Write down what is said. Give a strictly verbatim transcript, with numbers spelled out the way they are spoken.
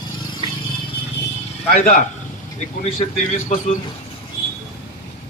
कायदा एकोणीसशे तेवीस पासून.